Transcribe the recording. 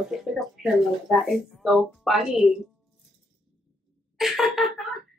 It's like a pillow. That is so funny.